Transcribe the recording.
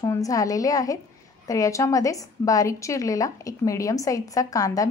होऊन झालेले आहेत. तर याच्यामध्येच बारीक चिरलेला एक मीडियम साईजचा कांदा.